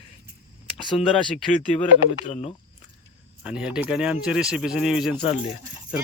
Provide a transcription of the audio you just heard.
सुंदर अशी खिळती बरं का मित्रांनो. आणि ह्या ठिकाणी आमच्या रेसिपीचं नियोजन चालले तर.